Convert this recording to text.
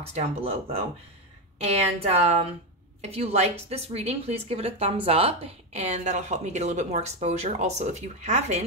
Down below, though. And if you liked this reading, please give it a thumbs up, and that'll help me get a little bit more exposure. Also, if you haven't,